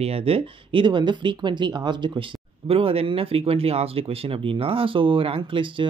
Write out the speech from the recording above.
கிடையாது. இது வந்து frequently asked question. Bro, அது என்ன frequently asked question அப்படின்னா, so rank list.